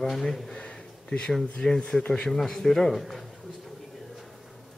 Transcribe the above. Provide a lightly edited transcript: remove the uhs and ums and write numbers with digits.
1918 rok.